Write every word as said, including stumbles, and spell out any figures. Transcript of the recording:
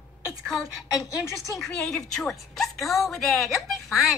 It's called an interesting creative choice. Just go with it. It'll be fun.